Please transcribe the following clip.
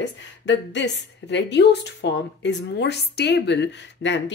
That this reduced form is more stable than the